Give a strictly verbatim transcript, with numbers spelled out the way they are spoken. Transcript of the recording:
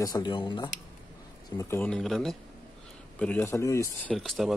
Ya salió una, se me quedó un engrane, pero ya salió y este es el que estaba.